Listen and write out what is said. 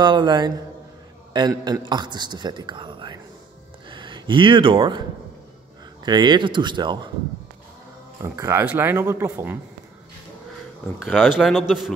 Lijn en een achterste verticale lijn. Hierdoor creëert het toestel een kruislijn op het plafond, een kruislijn op de vloer.